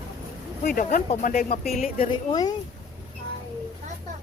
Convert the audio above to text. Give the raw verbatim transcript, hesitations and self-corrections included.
Uy, daghan pa man mapili diri uy.